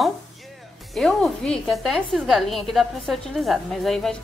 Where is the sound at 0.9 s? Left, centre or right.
Centre.